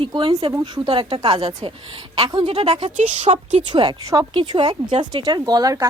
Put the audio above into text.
Sequence এবং সুতার একটা কাজ আছে। এখন যেটা দেখাচ্ছি সবকিছু এক, সবকিছু এক, জাস্ট এটার গলার কাজ।